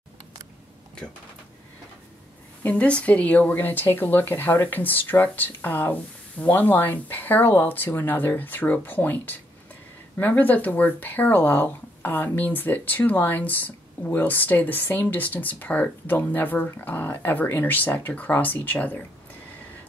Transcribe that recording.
Go. In this video, we're going to take a look at how to construct one line parallel to another through a point. Remember that the word parallel means that two lines will stay the same distance apart. They'll never ever intersect or cross each other.